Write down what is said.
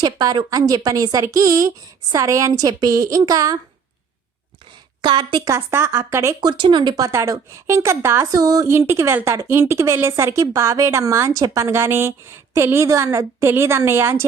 చెప్పారు అని చెప్పనేసరికి సరే అని చెప్పి ఇంకా కార్తీక్ కాస్త అక్కడే కూర్చుని ఉండిపోతాడు. ఇంకా దాసు ఇంటికి వెళ్తాడు. ఇంటికి వెళ్ళేసరికి బావేడమ్మా అని చెప్పాను కానీ తెలీదన్నయ్య అని.